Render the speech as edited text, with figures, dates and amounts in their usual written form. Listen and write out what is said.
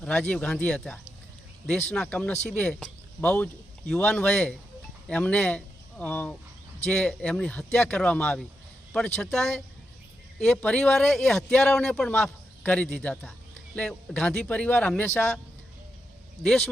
રાજીવ ગાંધી હતા. દેશના કમનસીબે બહુ જ યુવાન વયે એમને જે એમની હત્યા કરવામાં આવી, પણ છતાંય એ પરિવારે એ હત્યારાઓને પણ માફ કરી દીધા હતા. એટલે ગાંધી પરિવાર હંમેશા દેશ.